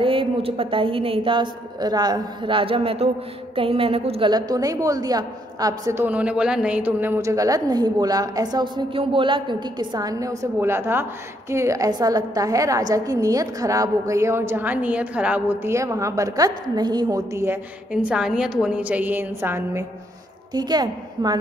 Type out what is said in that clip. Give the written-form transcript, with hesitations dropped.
मुझे पता ही नहीं था राजा, मैं तो कहीं मैंने कुछ गलत तो नहीं बोल दिया आपसे। तो उन्होंने बोला नहीं, तुमने मुझे गलत नहीं बोला। ऐसा उसने क्यों बोला? क्योंकि किसान ने उसे बोला था कि ऐसा लगता है राजा की नीयत ख़राब हो गई है, और जहाँ नीयत ख़राब होती है वहाँ बरकत नहीं होती है। इंसानियत होनी चाहिए इंसान में, ठीक है।